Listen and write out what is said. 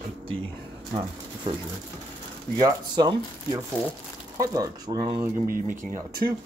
Put the refrigerator. We got some beautiful hot dogs. We're only going to be making out two.